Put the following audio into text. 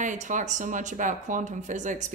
I talk so much about quantum physics.